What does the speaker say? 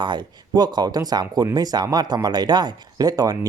าย พวกเขาทั้งสามคนไม่สามารถทำอะไรได้ และตอน